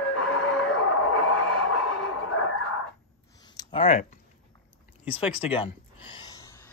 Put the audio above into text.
All right, he's fixed again.